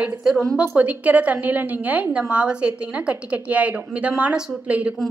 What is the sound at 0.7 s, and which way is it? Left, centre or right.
A woman's voice, right.